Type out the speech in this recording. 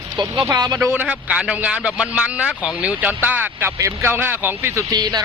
ผมก็พามาดูนะครับ การทำงานแบบมันๆนะของนิวจอนต้ากับ M95 ของพี่สุธีนะ